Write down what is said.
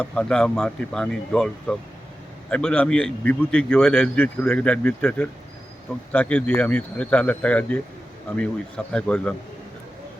ফাদা, মাটি, পানি, জল সব। এবারে আমি বিভূতি গোয়েল এসডিও ছিল এখানে অ্যাডমিনিস্ট্রেটর, তো তাকে দিয়ে আমি 4.5 লাখ টাকা দিয়ে আমি ওই সাফাই করলাম।